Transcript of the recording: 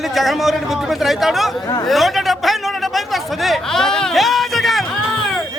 జగన్మోహన్ రెడ్డి ముఖ్యమంత్రి అవుతాడు. 170 170కి వస్తుంది. జగన్.